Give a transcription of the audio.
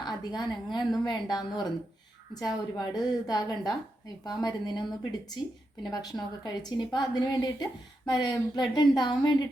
അധികം അനങ്ങൊന്നും വേണ്ടാന്ന് പറഞ്ഞു. എന്നുവെച്ചാൽ ഒരുപാട് ഇതാകണ്ട, ഇപ്പം ആ മരുന്നിനൊന്ന് പിടിച്ച് പിന്നെ ഭക്ഷണമൊക്കെ കഴിച്ച് ഇനിയിപ്പോൾ അതിന് വേണ്ടിയിട്ട് ബ്ലഡ് ഉണ്ടാവാൻ വേണ്ടിയിട്ട്.